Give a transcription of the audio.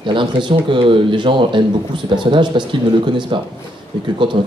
Il y a l'impression que les gens aiment beaucoup ce personnage parce qu'ils ne le connaissent pas. Et que quand